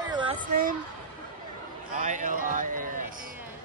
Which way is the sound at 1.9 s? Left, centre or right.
Right.